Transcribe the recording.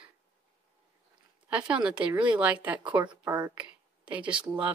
I found that they really like that cork bark. They just love